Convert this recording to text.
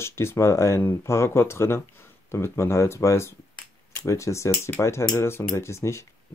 Diesmal ein Paracord drinne, damit man halt weiß, welches jetzt die Bite Handle ist und welches nicht.